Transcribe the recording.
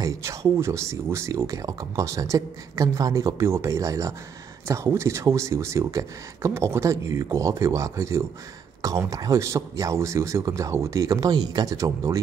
係粗咗少少嘅，我感覺上即係跟翻呢個錶嘅比例啦，就好似粗少少嘅。咁我覺得如果譬如話佢條鋼帶可以縮幼少少，咁就好啲。咁當然而家就做唔到呢。